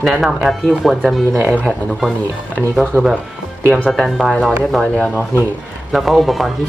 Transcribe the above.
แนะนำแอปที่ควรจะมีใน iPad นะทุกคนนี่ อันนี้ก็คือแบบเตรียม standby รอเรียบร้อยแล้วเนาะนี่ แล้วก็อุปกรณ์ที่